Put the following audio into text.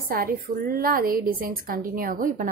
சாரீ ஃபுல்லாக அதே designs continue ஆகும். இப்போ.